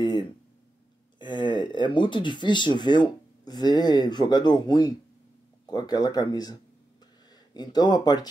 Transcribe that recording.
É muito difícil ver jogador ruim com aquela camisa. Então, a partir